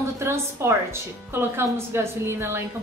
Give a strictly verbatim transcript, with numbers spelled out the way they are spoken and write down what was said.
Do transporte, colocamos gasolina lá em Campo